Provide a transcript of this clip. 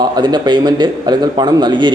അതിന്റെ പേയ്മെൻറ്റ് അല്ലെങ്കിൽ പണം നൽകിയിരിക്കുന്നത്.